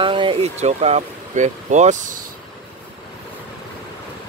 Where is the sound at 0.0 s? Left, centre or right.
Right.